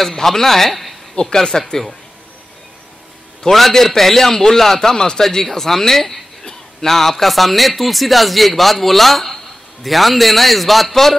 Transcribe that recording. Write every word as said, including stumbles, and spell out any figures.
भावना है वो कर सकते हो। थोड़ा देर पहले हम बोल रहा था मास्टर जी का सामने ना, आपका सामने तुलसीदास जी एक बात बोला, ध्यान देना इस बात पर।